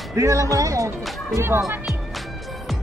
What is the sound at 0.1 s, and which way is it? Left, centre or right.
Speech, right.